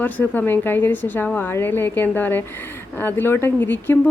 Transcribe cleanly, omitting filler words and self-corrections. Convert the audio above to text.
കുറച്ച് സമയം കഴിഞ്ഞതിന് ശേഷം ആ വാഴയിലേക്ക് എന്താ പറയുക, അതിലോട്ടങ്ങ് ഇരിക്കുമ്പോൾ.